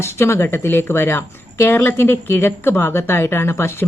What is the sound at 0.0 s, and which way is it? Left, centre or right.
Speech, left.